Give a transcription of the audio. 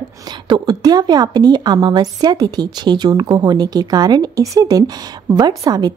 तो उद्याव्यापिनी अमावस्या तिथि 6 जून को होने के कारण इसी दिन वट सावित्री।